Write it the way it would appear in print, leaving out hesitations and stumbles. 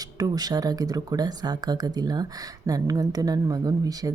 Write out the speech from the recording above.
ಎಷ್ಟು ಹುಷಾರಾಗಿದ್ದರೂ ಕೂಡ ಸಾಕಾಗೋದಿಲ್ಲ. ನನಗಂತೂ ನನ್ನ ಮಗನ ವಿಷಯದಲ್ಲಿ.